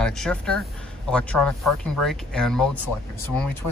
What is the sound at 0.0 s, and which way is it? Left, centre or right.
Speech, centre.